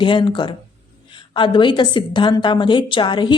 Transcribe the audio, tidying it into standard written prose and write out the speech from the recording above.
अध्ययन कर. अद्वैत सिद्धांतामध्ये चारही.